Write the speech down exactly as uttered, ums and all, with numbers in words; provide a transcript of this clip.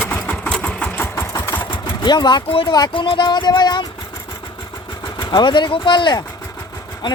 એમ વાંકું હોય તો વાંકું ન દાવા દેવાય આમ. હવે દરેક ઉપાડ લે. અને.